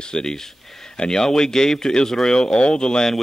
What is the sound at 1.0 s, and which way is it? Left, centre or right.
Speech, left.